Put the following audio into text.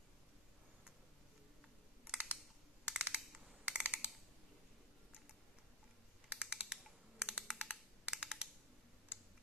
(no speech)